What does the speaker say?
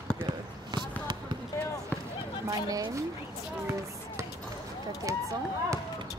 Go. My name is Keketso.